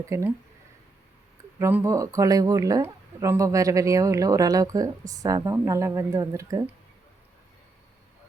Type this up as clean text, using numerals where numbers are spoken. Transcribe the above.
இருக்குன்னு. ரொம்ப குழைவும் இல்லை, ரொம்ப வெற வெறையாகவும் இல்லை, ஓரளவுக்கு சாதம் நல்லா வெந்து வந்திருக்கு.